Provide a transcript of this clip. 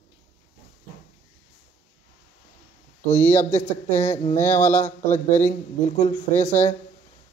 तो ये आप देख सकते हैं नया वाला क्लच बेयरिंग बिल्कुल फ्रेश है।